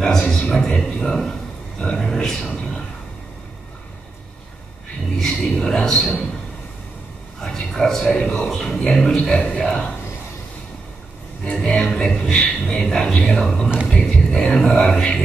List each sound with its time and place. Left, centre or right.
0.0 s speech: centre
1.0 s a man's voice: centre
5.2 s speech: centre
7.4 s a man's voice: centre; by 9.0 s left
9.0 s speech: centre
11.5 s a man's voice: left